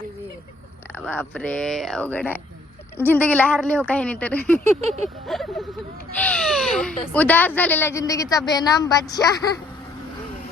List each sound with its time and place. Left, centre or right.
0.9 s speech: centre
4.8 s a sound: centre
5.3 s a woman's voice: centre